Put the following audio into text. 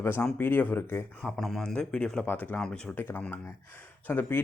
பேசாமல் பிடிஎஃப் இருக்குது, அப்போ நம்ம வந்து பிடிஎஃப்பில் பார்த்துக்கலாம் அப்படின்னு சொல்லிட்டு கிளம்புனாங்க. ஸோ அந்த